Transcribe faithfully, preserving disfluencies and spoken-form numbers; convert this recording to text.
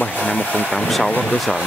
bảy năm một không tám sáu và cơ sở.